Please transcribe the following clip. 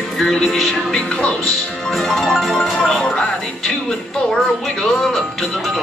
Girl, and you should be close. All righty, 2 and 4, wiggle up to the middle.